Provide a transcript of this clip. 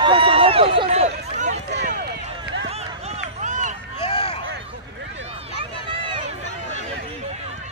Help us, Russell.